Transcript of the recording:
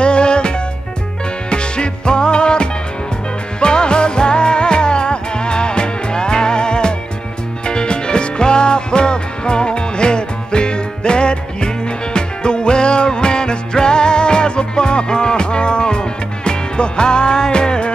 She fought for her life. This crop of corn had failed that year. The well ran as dry as a bone. The higher.